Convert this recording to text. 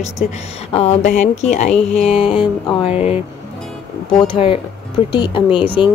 बहन की आई हैं और both are pretty amazing.